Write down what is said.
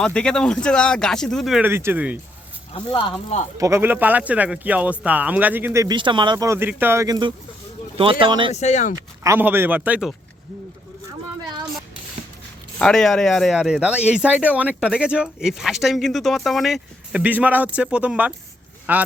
আমার দেখে তো মনে হচ্ছে দাদা গাছে দুধ মেরে দিচ্ছে তুমি। হামলা হামলা। পোকাগুলো পালাচ্ছে, দেখো কি অবস্থা। আম গাছে কিন্তু এই বিষটা মারার পর অতিরিক্তভাবে কিন্তু তোমার তার মানে সেই আম। আম হবে এবার, তাই তো? আরে আরে আরে আরে দাদা, এই সাইডে অনেকটা দেখেছো, এই ফার্স্ট টাইম কিন্তু তোমার তার মানে বিষ মারা হচ্ছে প্রথমবার। আর।